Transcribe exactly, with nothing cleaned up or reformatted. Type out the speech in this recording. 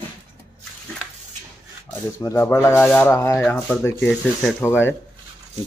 और इसमें रबड़ लगाया जा रहा है। यहाँ पर देखिए ऐसे सेट होगा ये।